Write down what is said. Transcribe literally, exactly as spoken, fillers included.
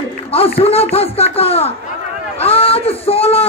और सुना था काका, आज सोलह।